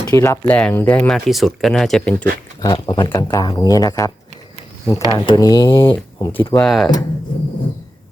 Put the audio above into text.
ที่รับแรงได้มากที่สุดก็น่าจะเป็นจุดประมาณกลางๆตรงนี้นะครับ กลางตัวนี้ผมคิดว่า